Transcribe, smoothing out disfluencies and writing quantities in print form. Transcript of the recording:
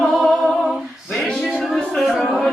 Вишиту сорочку.